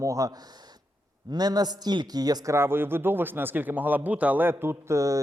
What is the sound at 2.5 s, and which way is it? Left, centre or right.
Speech, right.